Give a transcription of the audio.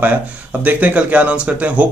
पाया। अब देखते हैं कल क्या अनाउंस करते हैं। होप।